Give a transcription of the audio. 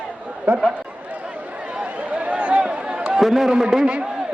Chennarampatti.